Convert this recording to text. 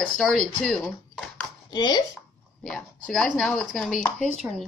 It started too. It is? Yeah. So guys, now it's gonna be his turn to